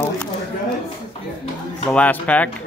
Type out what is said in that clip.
The last pack.